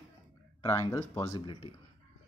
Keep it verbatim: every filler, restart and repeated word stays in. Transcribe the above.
Triangles possibility.